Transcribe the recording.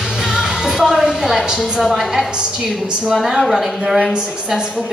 The following collections are by ex-students who are now running their own successful